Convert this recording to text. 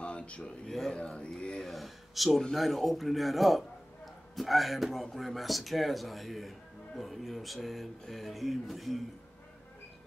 Contra, yeah. So the night of opening that up, I had brought Grandmaster Caz out here. You know what I'm saying? And he.